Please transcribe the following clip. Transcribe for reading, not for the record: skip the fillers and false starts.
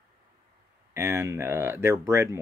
And they're bred